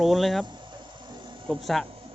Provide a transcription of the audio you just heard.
ลนเลยครับ กลบสระ